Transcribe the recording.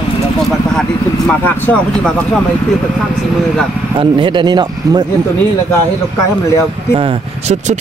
ແລ້ວກໍວັນພະຫັດນີ້ຂຶ້ນມາພາກສອງ ພໍດີມາພາກສອງ ມາຕື່ມຈັກ 3-4 ມື້ກໍ ອັນເຮັດອັນນີ້ເນາະ ເຮັດຕົວນີ້ ແລ້ວກໍເຮັດລົກໄກ່ໃຫ້ມັນແລ້ວ. ສຸດ